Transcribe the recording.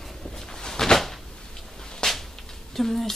Темная.